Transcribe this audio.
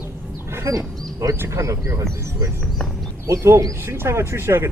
큰 널찍한 느낌을 가질 수가 있습니다. 보통 신차가 출시하게